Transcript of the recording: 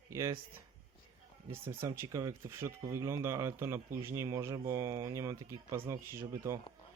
Jest. Jestem sam ciekawy, jak to w środku wygląda, ale to na później może, bo nie mam takich paznokci, żeby to.